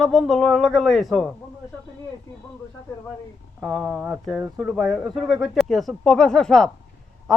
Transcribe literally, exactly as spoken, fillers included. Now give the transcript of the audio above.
বন্ধু লগে লই আইছো? বন্ধুর সাথে নিয়ে আইছি, বন্ধুর সাথে বাড়ি। আচ্ছা, ছোট ভাই, ছোট ভাই কইতে প্রফেসর সাহেব।